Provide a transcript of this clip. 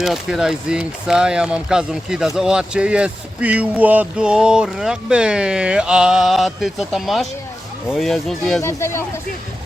Otwieraj Zinksa, ja mam Kazum Kida. Zobaczcie, jest piła do rugby. A ty co tam masz? O Jezus, Jezus.